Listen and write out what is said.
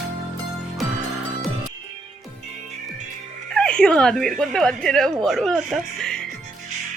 হাত বের করতে পারছে না, বড় হাতা।